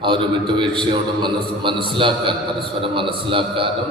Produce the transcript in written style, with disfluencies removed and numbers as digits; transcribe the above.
ആ ഒരു വിട്ടുവീഴ്ചയോട് മനസ്സിലാക്കാൻ, പരസ്പരം മനസ്സിലാക്കാനും.